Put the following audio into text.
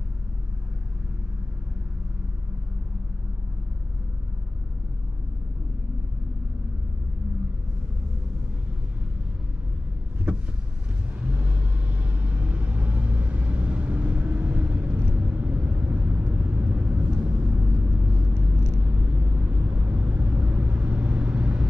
(no speech)